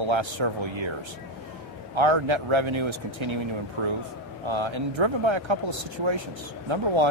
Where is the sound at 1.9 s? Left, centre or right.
Right.